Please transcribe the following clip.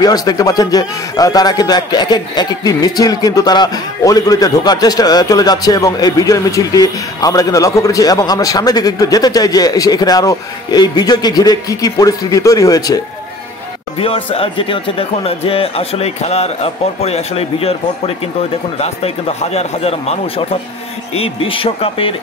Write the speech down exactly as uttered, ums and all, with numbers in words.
Viewers দেখতে পাচ্ছেন যে তারা কিন্তু এক এক এক একটি মিছিল কিন্তু তারা অলিগলিতে ঢোকার চেষ্টা চলে যাচ্ছে এবং এই বিজয় মিছিলটি আমরা কিন্তু লক্ষ্য করেছি এবং আমরা সামনের দিকে একটু যেতে চাই যে এখানে আরও এই বিজয়কে ঘিরে কি কি পরিস্থিতি তৈরি হয়েছে। ভিউয়ার্স, যেটি হচ্ছে দেখুন যে আসলে খেলার পরপরই আসলে বিজয়ের পরপরই কিন্তু দেখুন রাস্তায় কিন্তু হাজার হাজার মানুষ, অর্থাৎ এই বিশ্বকাপের।